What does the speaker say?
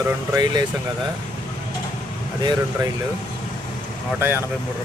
రెండు రైళ్ళు వేసాం కదా, అదే రెండు రైళ్ళు 183.